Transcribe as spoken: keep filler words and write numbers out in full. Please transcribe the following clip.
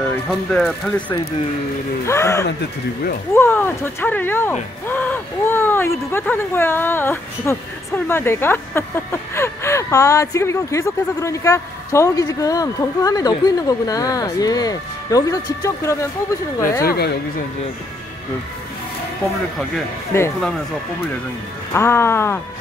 현대 팔리세이드를 한 분한테 드리고요. 우와, 저 차를요? 네. 우와, 이거 누가 타는 거야? 설마 내가? 아, 지금 이건 계속해서 그러니까 저기 지금 경품함에 넣고 네. 있는 거구나. 네, 맞습니다. 예. 여기서 직접 그러면 뽑으시는 거예요? 네, 저희가 여기서 이제 그 퍼블릭하게 네. 오픈하면서 뽑을 예정입니다. 아.